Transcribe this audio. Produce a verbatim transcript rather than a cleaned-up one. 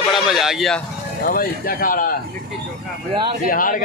बड़ा मजा आ गया। हाँ भाई क्या खा रहा है? बिहार का।